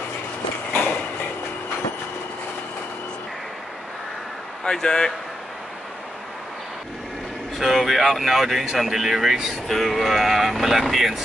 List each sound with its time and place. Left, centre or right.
4.6 s speech: centre
7.5 s speech: centre